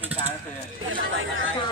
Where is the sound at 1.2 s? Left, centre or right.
Right.